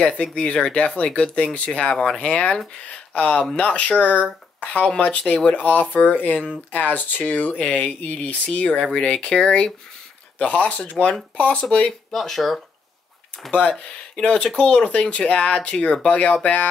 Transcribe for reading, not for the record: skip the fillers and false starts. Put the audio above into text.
I think these are definitely good things to have on hand. Not sure how much they would offer in as to a EDC or everyday carry. The Hostage one, possibly, not sure. But, you know, it's a cool little thing to add to your bug out bag.